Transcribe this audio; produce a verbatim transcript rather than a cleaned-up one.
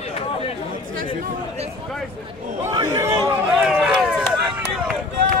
There's no, there's.